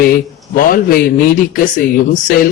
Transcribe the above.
வாழ்வை நீடிக்க செய்யும் செயல்.